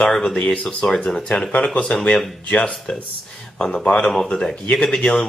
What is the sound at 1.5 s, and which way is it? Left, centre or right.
Speech, left.